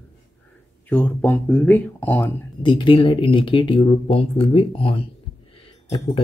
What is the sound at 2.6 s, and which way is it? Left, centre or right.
Speech, left.